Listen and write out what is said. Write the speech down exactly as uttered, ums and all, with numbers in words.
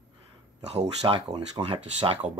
the whole cycle, and it's gonna have to cycle.